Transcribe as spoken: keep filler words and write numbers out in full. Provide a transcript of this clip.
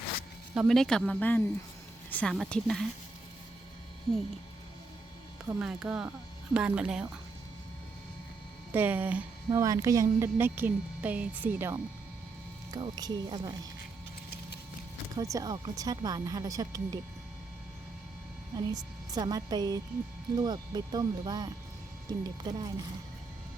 เราไม่ได้กลับมาบ้านสามอาทิตย์นะคะ นี่ พอมาก็บานหมดแล้ว แต่เมื่อวานก็ยังได้กินไปสี่ดอก ก็โอเคอร่อย เขาจะออกรสชาติหวานนะคะ เราชอบกินดิบ อันนี้สามารถไปลวกไปต้มหรือว่ากินดิบก็ได้นะคะ